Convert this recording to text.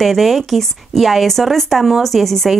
T de X y a eso restamos 16